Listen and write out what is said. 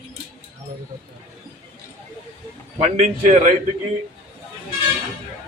పండించే రైతుకి.